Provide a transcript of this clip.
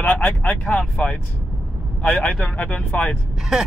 But I can't fight. I don't fight.